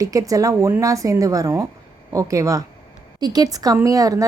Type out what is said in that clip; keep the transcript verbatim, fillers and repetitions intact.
Tickets எல்லாம் ஒன்றா சேர்ந்து வரும், ஓகேவா? டிக்கெட்ஸ் கம்மியாக இருந்தால்.